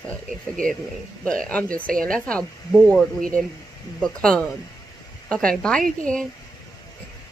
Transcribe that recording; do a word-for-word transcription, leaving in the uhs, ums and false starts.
Funny, forgive me. But I'm just saying that's how bored we done become. Okay, bye again.